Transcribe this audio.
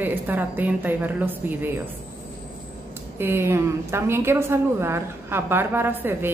Estar atenta y ver los videos. También quiero saludar a Bárbara Cedeño.